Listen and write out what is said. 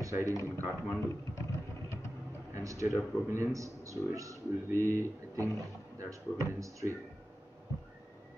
Residing in Kathmandu, and state of provenance, so it will be, I think that's provenance 3.